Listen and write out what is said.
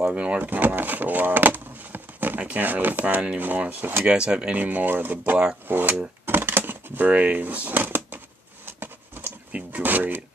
I've been working on that for a while. I can't really find any more, so if you guys have any more of the Blackborder Braves, it'd be great.